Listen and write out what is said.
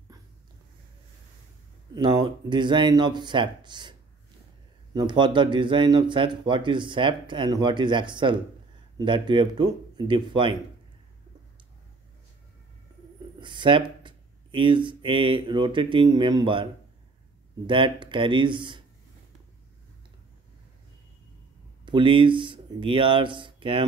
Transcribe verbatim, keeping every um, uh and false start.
Now design of shafts. Now for the design of shaft, what is shaft and what is axle, that we have to define. Shaft is a rotating member that carries pulleys, gears, cam.